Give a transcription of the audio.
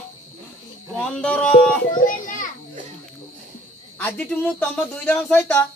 15। ଆଜିଠୁ ମୁଁ ତମ ଦୁଇ ଜଣଙ୍କ ସହିତ।